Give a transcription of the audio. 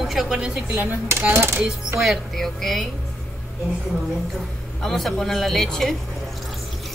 Mucho, acuérdense que la nuez moscada es fuerte, ¿ok? En este momento, Vamos a poner la leche.